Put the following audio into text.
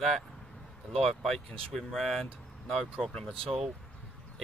That, the live bait can swim round, no problem at all.